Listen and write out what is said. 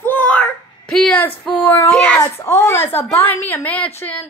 4, PS4, all that stuff. Buying me a mansion.